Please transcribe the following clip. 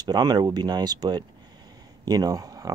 Speedometer would be nice, but you know,